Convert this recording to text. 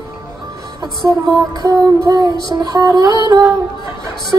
I took my compass and headed north.